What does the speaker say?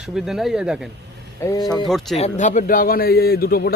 অসুবিধা নেই। এই দেখেন, এই সব ধরছে এগুলো। এক ধাপের ড্রাগন, এই দুটো।